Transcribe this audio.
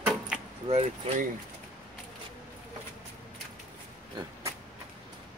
It's ready to clean. Yeah.